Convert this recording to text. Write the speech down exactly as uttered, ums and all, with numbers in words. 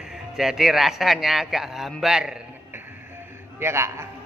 Jadi rasanya agak hambar. Ya, Kak.